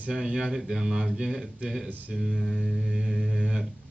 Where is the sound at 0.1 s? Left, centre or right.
Centre.